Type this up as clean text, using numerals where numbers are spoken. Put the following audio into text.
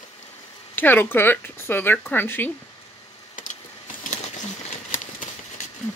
Kettle cooked, so they're crunchy.